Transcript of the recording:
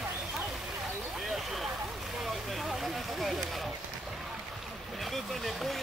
Sehr schön. Kann einfach weiter geradeaus. Wenn ihr Lust an den Bojen.